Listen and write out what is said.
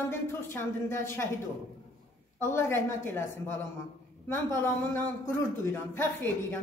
Kəndin Tox kəndində şəhid olub. Allah rəhmət eləsin balama. Mən balamla qürur duyuram, fəxr eləyirəm.